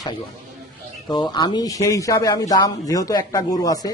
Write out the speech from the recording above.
শাহিওয়াল। তো আমি সেই হিসাবে আমি দাম, যেহেতু একটা গরু আছে।